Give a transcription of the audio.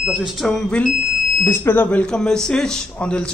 The system will display the welcome message on the LCD.